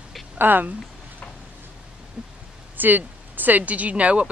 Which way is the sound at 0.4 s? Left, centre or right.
Right.